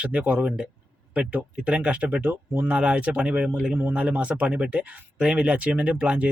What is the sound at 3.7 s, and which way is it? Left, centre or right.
Speech, right.